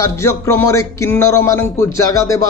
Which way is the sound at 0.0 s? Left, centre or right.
Centre.